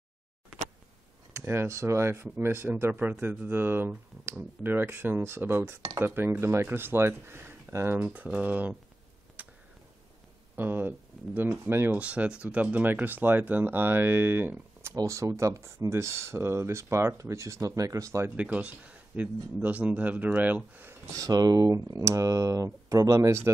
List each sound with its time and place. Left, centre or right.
1.3 s speech: right
2.9 s speech: right
9.4 s a sound: right
10.5 s speech: right
12.0 s speech: centre
15.0 s speech: right
18.3 s speech: centre
21.1 s speech: right